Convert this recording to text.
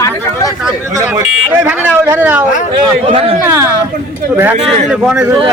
ওই ভ্যানে না, ওই ভ্যানে না। ভ্যাকসিন দিলে গণেশ।